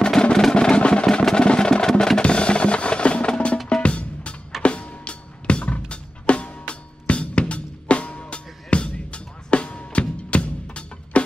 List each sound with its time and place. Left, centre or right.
0.0 s music: centre
2.2 s percussion: left
3.8 s music: left